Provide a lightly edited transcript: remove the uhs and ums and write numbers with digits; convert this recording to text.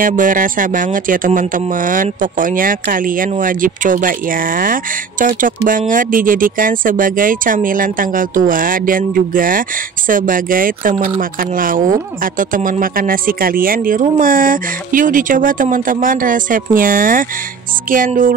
Berasa banget ya teman-teman. Pokoknya kalian wajib coba ya. Cocok banget dijadikan sebagai camilan tanggal tua dan juga sebagai teman makan lauk atau teman makan nasi kalian di rumah. Yuk dicoba teman-teman resepnya. Sekian dulu.